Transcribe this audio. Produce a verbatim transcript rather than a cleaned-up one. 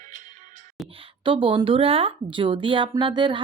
তো বন্ধুরা, যদি আপনাদের